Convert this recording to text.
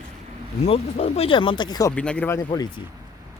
No, panu powiedziałem, mam takie hobby, nagrywanie policji.